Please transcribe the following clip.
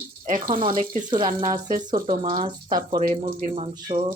এখন অনেক কিছু রান্না আছে, ছোট মাছ, তারপরে মুরগির মাংস।